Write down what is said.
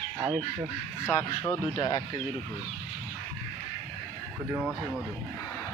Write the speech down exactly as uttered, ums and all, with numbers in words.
আমি চাকশো দুইটা এক কেজির উপরে খুদি মৌমাছির মধু।